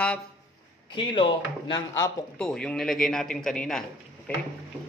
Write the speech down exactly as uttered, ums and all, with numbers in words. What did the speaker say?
Half kilo ng Apok two, yung nilagay natin kanina. Okay?